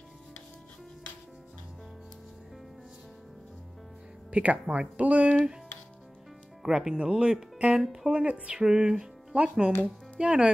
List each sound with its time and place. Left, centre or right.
4.3 s speech: right
6.6 s speech: centre
9.3 s speech: right